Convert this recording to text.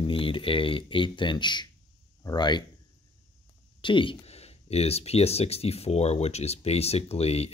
Need a 1/8 inch, all right, T is PS64, which is basically